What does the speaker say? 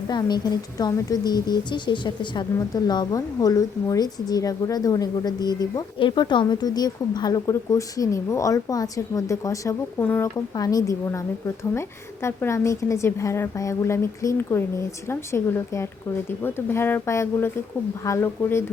আমি এখানে একটু টমেটো দিয়ে দিয়েছি, সেই সাথে স্বাদ মতো লবণ, হলুদ, মরিচ, জিরা গুঁড়া, ধনে গুঁড়া দিয়ে দিব। এরপর টমেটো দিয়ে খুব ভালো করে কষিয়ে নিব। অল্প আঁচের মধ্যে কষাবো, কোনো রকম পানি দিব না আমি প্রথমে। তারপর আমি এখানে যে ভেড়ার পায়াগুলো আমি ক্লিন করে নিয়েছিলাম সেগুলোকে অ্যাড করে দিব। তো ভেড়ার পায়াগুলোকে খুব ভালো করে